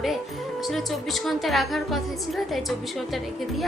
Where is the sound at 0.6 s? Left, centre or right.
Centre.